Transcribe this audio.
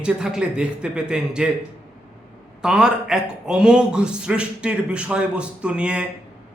বেঁচে থাকলে দেখতে পেতেন যে তার এক অমোঘ সৃষ্টির বিষয়বস্তু নিয়ে।